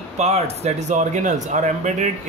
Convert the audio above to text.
Parts, that is the organelles, are embedded